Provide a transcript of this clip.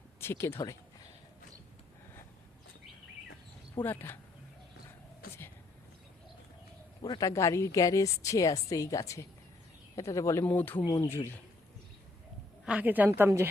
ছেঁকে ধরে। পুরাটা গাড়ির গ্যারেজ ছেয়ে আসছে এই গাছে। এটারে বলে মধুমঞ্জুরি। আগে জানতাম যে।